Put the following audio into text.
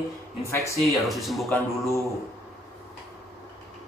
infeksi harus disembuhkan dulu.